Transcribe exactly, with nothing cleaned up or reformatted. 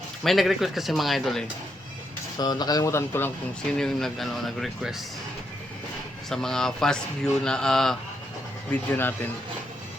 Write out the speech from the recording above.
May nag-request kasi, mga idol, eh. So nakalimutan ko lang kung sino yung nag ano nag-request sa mga fast view na ah, video natin.